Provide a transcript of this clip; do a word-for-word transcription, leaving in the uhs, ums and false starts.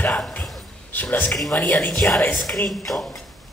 Tratti. Sulla scrivania di Chiara è scritto.